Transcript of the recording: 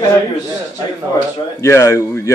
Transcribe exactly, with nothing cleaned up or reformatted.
You have your Wake Forest, right? Yeah, yeah.